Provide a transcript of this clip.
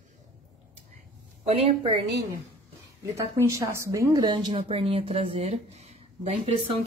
Olhem a perninha. Ele tá com um inchaço bem grande na perninha traseira. Dá a impressão